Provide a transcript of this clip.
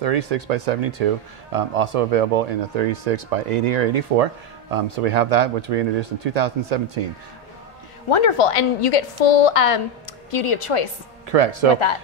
36 by 72, also available in a 36 by 80 or 84. So we have that, which we introduced in 2017. Wonderful. And you get full beauty of choice. Correct. So with that.